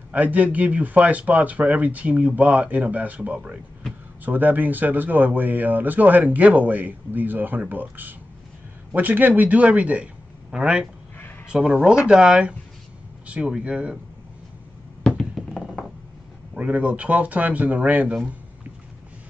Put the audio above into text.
I did give you 5 spots for every team you bought in a basketball break. So with that being said, let's go ahead and give away these 100 bucks, which again we do every day. All right. So I'm going to roll the die, see what we get. We're going to go 12 times in the random.